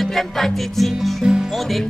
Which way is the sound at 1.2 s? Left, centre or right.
Centre.